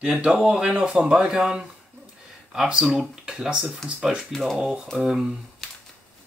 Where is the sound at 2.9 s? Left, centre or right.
Centre.